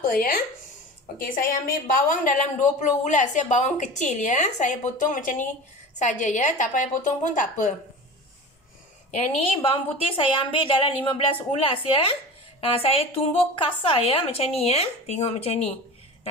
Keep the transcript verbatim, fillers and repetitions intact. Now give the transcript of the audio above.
Apa ya? Okey, saya ambil bawang dalam dua puluh ulas ya, bawang kecil ya. Saya potong macam ni saja ya, tak payah potong pun tak apa. Yang ni bawang putih saya ambil dalam lima belas ulas ya. Ha, saya tumbuk kasar ya, macam ni ya. Tengok macam ni.